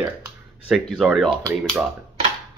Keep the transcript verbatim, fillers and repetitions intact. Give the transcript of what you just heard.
There. Safety's already off. I didn't even drop it.